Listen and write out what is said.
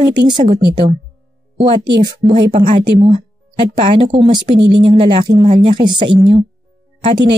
Ngiting sagot nito. What if buhay pang ate mo? At paano kung mas pinili niyang lalaking mahal niya kaysa sa inyo? At.